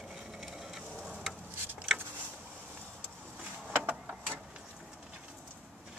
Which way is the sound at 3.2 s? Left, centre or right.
Right.